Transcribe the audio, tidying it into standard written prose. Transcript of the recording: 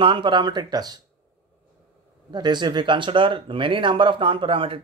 Non-parametric tests. That is, if we consider many number of non-parametric